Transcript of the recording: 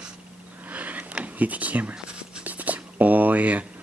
Get the camera. Get the camera. Oh yeah.